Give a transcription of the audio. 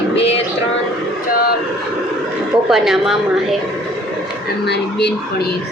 2, 3, 4. પપ્પાના મામા હે. આ મારી બેનપણી.